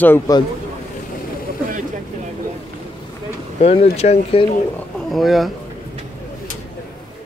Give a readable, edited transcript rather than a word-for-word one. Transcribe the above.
Open. Bernard Jenkin, oh yeah.